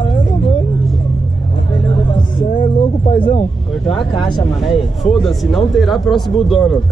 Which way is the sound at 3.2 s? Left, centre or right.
Left.